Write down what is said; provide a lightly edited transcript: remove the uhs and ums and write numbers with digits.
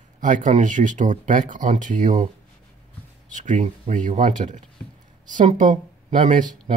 Icon is restored back onto your screen where you wanted it. Simple, no mess, no.